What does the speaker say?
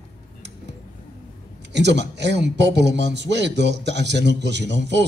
Insomma, è un popolo mansueto, se non così non fosse.